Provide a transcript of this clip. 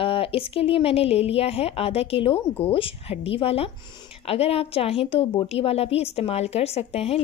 इसके लिए मैंने ले लिया है आधा किलो गोश्त हड्डी वाला। अगर आप चाहें तो बोटी वाला भी इस्तेमाल कर सकते हैं।